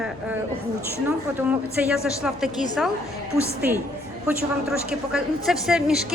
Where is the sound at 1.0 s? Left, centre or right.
Centre.